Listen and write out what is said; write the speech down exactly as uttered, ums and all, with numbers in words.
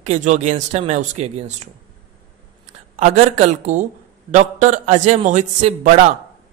के जो अगेंस्ट है, मैं उसके अगेंस्ट हूं। अगर कल को डॉक्टर अजय मोहित से बड़ा।